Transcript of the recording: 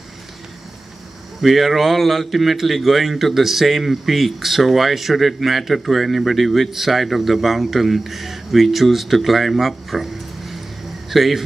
We are all ultimately going to the same peak, so why should it matter to anybody which side of the mountain we choose to climb up from? So if